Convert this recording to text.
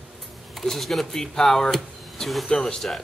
This is going to feed power to the thermostat.